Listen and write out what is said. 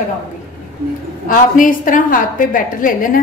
लगाऊंगी। आपने इस तरह हाथ पे बैटर ले लेना।